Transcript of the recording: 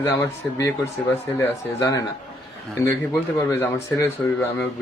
যে আমার বিয়ে করছে বা ছেলে আছে জানে না, কিন্তু কি বলতে পারবে যে আমার ছেলের ছবি বা আমার?